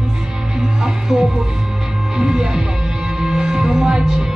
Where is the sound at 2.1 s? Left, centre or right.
Centre.